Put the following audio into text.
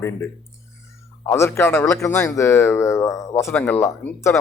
அப்படின்ட்டு. அதற்கான விளக்கம் தான் இந்த வசனங்கள்லாம். இத்தனை.